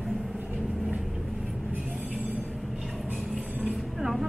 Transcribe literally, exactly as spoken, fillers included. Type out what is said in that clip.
然后。